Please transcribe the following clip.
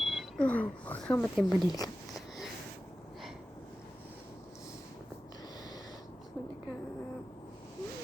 โอ้โหเข้ามาเต็มพอดีเลยครับ สวัสดีครับ